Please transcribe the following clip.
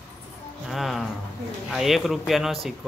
હા, આ 1 રૂપિયાનો સિક્કો.